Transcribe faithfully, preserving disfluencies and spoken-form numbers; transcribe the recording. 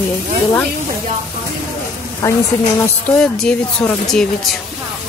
Я их взяла. Они сегодня у нас стоят девять сорок девять.